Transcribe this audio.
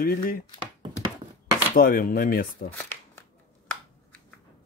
Завели, ставим на место.